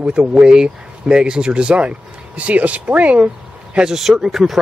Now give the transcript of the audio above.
With the way magazines are designed. You see, a spring has a certain